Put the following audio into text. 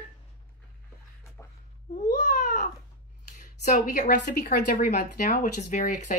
Wow. So we get recipe cards every month now, which is very exciting.